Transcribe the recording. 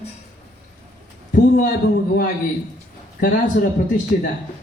ಪೂರ್ವಾಭಿಮುಖವಾಗಿ ಕರಾಸುರ ಪ್ರತಿಷ್ಠಿತ.